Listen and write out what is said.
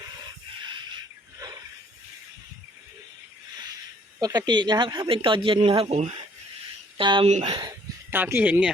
ปกตินะครับ ถ้าเป็นตอนเย็นนะครับผม ตามที่เห็นเนี่ย